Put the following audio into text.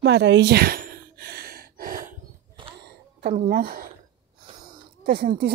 Maravilla. Caminar. Te sentís.